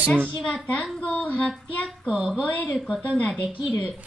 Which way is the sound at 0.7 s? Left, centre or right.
Left.